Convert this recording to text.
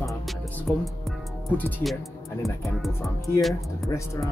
Farm. I just come, put it here, and then I can go from here to the restaurant.